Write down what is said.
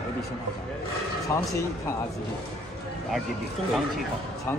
AB 先看一下，长期看 RGB。 RGB 长期看。长。